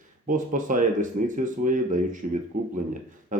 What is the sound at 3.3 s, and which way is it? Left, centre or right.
Speech, right.